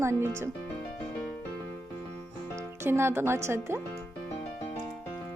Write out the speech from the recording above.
Anneciğim. Kenardan aç hadi.